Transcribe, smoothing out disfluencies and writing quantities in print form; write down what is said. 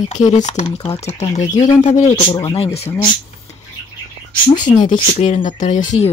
系列店に変わっちゃったんで、牛丼食べれるところがないんですよね。もしね、できてくれるんだったら、吉牛。